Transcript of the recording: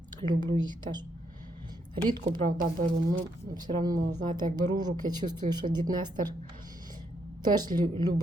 Люблю їх теж. Рідко, правда, беру, ну все одно, знаєте, як беру в руки, чувствую, що дід Нестер теж любить.